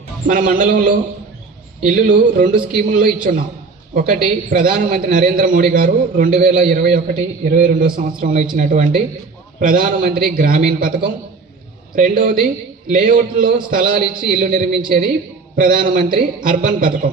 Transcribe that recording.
మన మండలంలో ఇల్లులు రెండు స్కీముల్లో ఇచ్చున్నాం. ఒకటి ప్రధానమంత్రి నరేంద్ర మోడీ గారు 2021-22 సంవత్సరంలో ఇచ్చినటువంటి ప్రధానమంత్రి గ్రామీణ పథకం. రెండవది లేఅవుట్లో స్థలాలు ఇచ్చి ఇల్లు నిర్మించేది ప్రధానమంత్రి అర్బన్ పథకం.